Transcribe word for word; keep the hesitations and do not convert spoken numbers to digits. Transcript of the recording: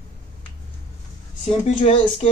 C M P जो है इसके।